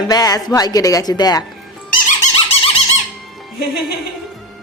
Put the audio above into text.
ব্যাস ভয় কেটে গেছে দেখ।